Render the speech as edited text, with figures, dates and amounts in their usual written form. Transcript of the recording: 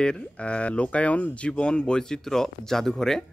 লোকায়ন জীবন বৈচিত্র্য জাদুঘরে।